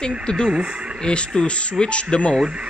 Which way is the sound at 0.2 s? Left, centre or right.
Centre.